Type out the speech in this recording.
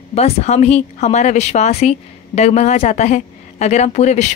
बस हम ही, हमारा विश्वास ही डगमगा जाता है। अगर हम पूरे विश्वास।